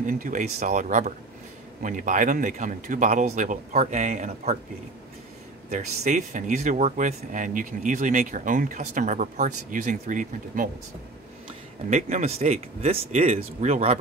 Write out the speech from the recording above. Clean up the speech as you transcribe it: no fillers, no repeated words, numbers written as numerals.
Into a solid rubber. When you buy them, they come in two bottles labeled a Part A and a Part B. They're safe and easy to work with, and you can easily make your own custom rubber parts using 3D printed molds. And make no mistake, this is real rubber.